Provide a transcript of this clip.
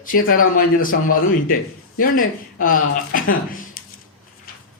సీతారామాంజన సంవాదం వింటే. ఏమండి?